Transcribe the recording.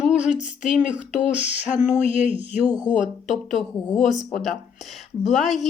Дружить з тими, хто шанує Його, тобто Господа. Благі.